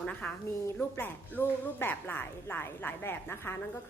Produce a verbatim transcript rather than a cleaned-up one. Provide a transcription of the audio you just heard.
นะคะ มีรูปแบบรูปรูปแบบหลายหลายหลายแบบนะคะ นั่นก็